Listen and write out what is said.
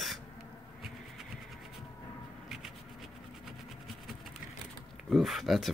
Oof, that's a